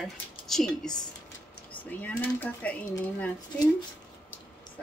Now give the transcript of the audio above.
Cheese. So, yan ang kakainin natin.